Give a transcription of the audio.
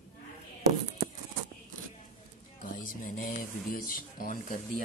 Guys मैंने video on कर दिया।